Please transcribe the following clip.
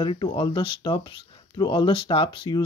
To all the stuffs through all the staffs.